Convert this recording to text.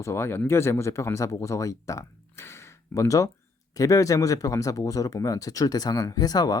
보고서와 연결재무제표 감사 보고서가 있다. 먼저 개별 재무제표 감사 보고서를 보면 제출 대상은 회사와